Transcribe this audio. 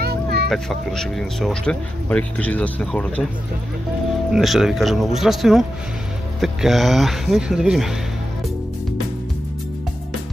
Или 5 фактора ще видим все още. Марики, кажи здрасти на хората. Не ще да ви кажа много здрасти, но така, да видим.